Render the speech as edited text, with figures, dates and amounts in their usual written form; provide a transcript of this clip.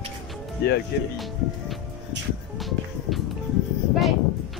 Yeah, Kevin. Bye.